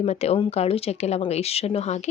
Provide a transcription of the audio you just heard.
ಮತ್ತು ಓಂಕಾಳು, ಚಕ್ಕೆ ಲವಂಗ ಇಷ್ಟನ್ನು ಹಾಕಿ.